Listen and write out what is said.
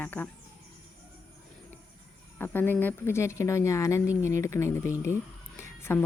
ആക്കാം. അപ്പം നിങ്ങളിപ്പോൾ വിചാരിക്കണ്ടോ ഞാനെന്തിങ്ങനെ എടുക്കണേന്ന് പെയിൻറ്റ്. സംഭവം.